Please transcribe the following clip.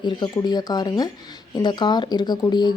இருக்கக்கூடிய காருங்க. இந்த கார் இருக்கக்கூடிய.